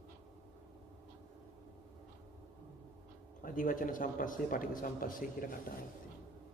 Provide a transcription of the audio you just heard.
අධිවචන සම්පස්සේ පටිඝ සම්පස්සේ කියලා කතාවක් තියෙනවා.